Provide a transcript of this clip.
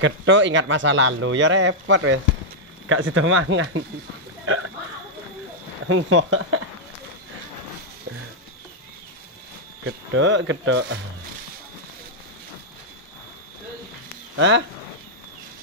Gethuk ingat masa lalu ya repot wis. Gak sida mangan. Gethuk, gethuk. Hah?